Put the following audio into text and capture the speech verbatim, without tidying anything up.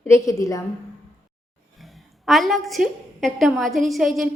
রেখে দিলাম। আর লাগছে একটা মাঝারি সাইজের।